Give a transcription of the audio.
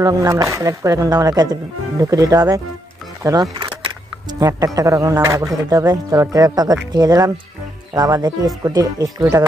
আমরা সিলেক্ট করে কিন্তু আমরা কাছে ঢুকে দিতে হবে। চলো একটা একটা করে কিন্তু আমরা উঠে দিতে হবে। চলো ট্রাকটাকে উঠিয়ে দিলাম। আবার দেখি স্কুটিটাকে।